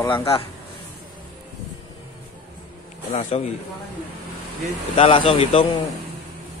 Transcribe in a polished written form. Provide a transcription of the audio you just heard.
Langkah. Kita langsung hitung.